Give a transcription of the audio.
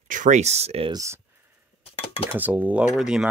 Trace is, because the lower the amount